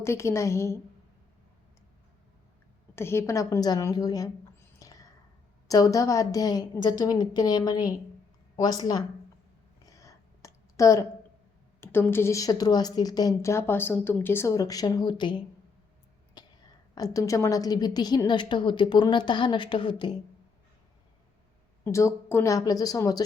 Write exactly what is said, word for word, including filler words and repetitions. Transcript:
होते की नाही, तर हे पण आपण जाणून घेऊया. चौदावा अध्याय जर तुम्ही नित्यनियमाने वाचला तर तुमचे जे शत्रू असतील त्यांच्यापासून तुमचे संरक्षण होते आणि तुमच्या मनातली भीतीही नष्ट होते, पूर्णतः नष्ट होते. जो कोणी आपला जो समोरचा.